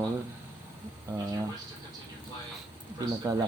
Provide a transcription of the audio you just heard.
Pinaka.